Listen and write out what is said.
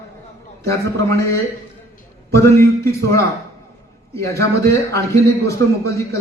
त्याचप्रमाणे पदनियुक्ती सोहळा याच्यामध्ये आणखीन एक गोष्ट मोकलजी.